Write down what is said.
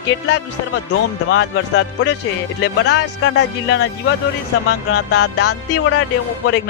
કેટલાક વિસ્તારમાં ધોમધમાટ વરસાદ પડ્યો છે. એટલે બનાસકાંઠા જિલ્લાના જીવાદોરી સમાન ગણાતા દાંતીવાડા ડેમ ઉપર એક